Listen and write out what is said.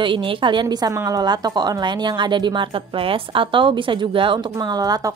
Ini kalian bisa mengelola toko online yang ada di marketplace atau bisa juga untuk mengelola toko